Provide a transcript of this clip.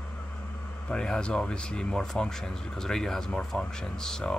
But it has obviously more functions because radio has more functions. So